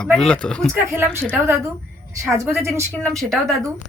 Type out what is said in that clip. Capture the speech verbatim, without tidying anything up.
বুঝলে তো? ফুচকা খেলাম সেটাও দাদু, সাজগোজের জিনিস কিনলাম সেটাও দাদু।